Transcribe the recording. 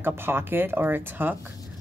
A pocket or a tuck.